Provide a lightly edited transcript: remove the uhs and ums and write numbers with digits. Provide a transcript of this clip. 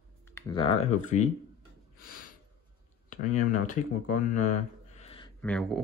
Giá lại hợp ví. Cho anh em nào thích một con mèo gỗ.